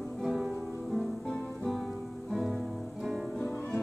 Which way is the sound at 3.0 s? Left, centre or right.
Centre.